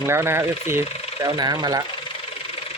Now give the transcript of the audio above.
แล้วนะครับ FC ไปเอาน้ำมาละ